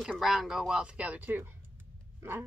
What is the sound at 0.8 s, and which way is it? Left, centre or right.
Speech, right.